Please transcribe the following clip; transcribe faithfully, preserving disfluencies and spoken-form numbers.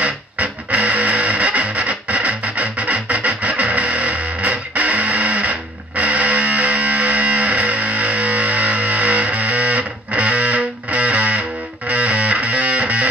(no speech)